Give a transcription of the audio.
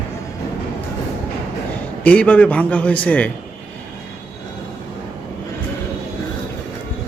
এইভাবে ভাঙ্গা হয়েছে।